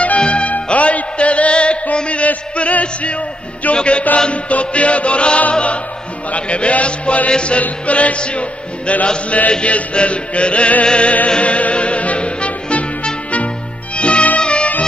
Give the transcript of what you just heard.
Ay, te dejo mi desprecio, yo que tanto te adoraba, pa' que veas cuál es el precio de las leyes del querer.